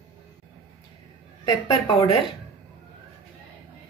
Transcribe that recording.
Pepper powder.